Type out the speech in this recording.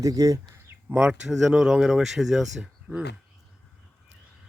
দিকে মাঠ যেন রঙে রঙে সেজে আছে। হুম।